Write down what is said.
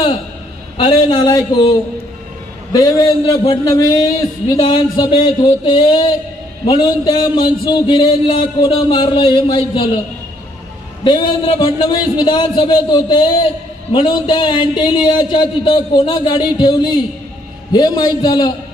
अरे नालायको, देवेंद्र फडणवीस विधानसभेत होते म्हणून त्या मनसुख हिरेनला कोण मारलं हे माहीत झालं. देवेंद्र फडणवीस विधानसभेत होते म्हणून त्या अँटेलियाच्या तिथं कोणा गाडी ठेवली हे माहीत झालं.